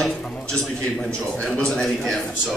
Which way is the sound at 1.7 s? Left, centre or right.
Centre.